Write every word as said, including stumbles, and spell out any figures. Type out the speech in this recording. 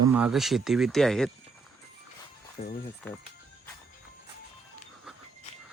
मागं शेती बिती आहेत, बघू शकतात.